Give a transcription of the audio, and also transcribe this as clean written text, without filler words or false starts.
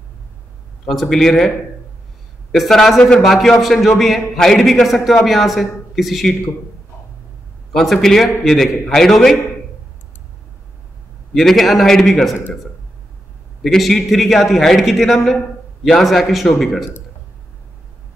Concept clear है? इस तरह से फिर बाकी ऑप्शन जो भी है हाइड भी कर सकते हो आप यहां से किसी शीट को। Concept clear? ये देखें हाइड हो गई, ये देखें अनहाइड भी कर सकते हो। फिर देखिए शीट 3 क्या थी, हाइड की थी ना हमने, यहां से आके शो भी कर सकते हो।